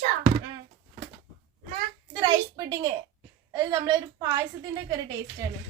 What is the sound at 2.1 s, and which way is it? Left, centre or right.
A woman's voice, centre.